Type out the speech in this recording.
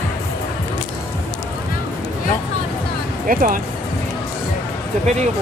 No, it's on. It's a video.